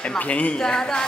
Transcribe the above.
很便宜。